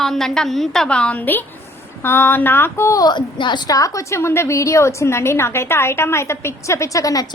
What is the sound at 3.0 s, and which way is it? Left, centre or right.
Speech, left.